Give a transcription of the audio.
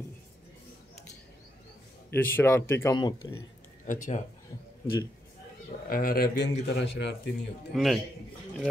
ये शरारती कम होते हैं। अच्छा। जी। अरेबियन की तरह शरारती नहीं होते? नहीं।